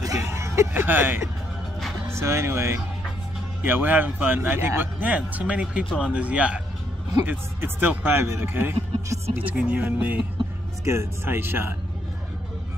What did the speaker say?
Okay. All right. So anyway, yeah, we're having fun. I think, man, too many people on this yacht. It's still private, okay? Just between you and me. It's good. It's a tight shot.